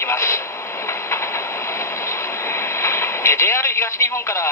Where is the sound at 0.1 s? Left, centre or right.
Left.